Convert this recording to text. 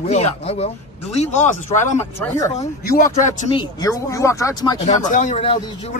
Me up. I will. Delete laws. It's right on my. It's right here. Fine. You walked right up to me. You walked right up to my camera. And I'm telling you right now, these juveniles.